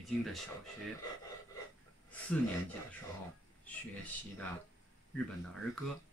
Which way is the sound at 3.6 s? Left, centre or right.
Centre.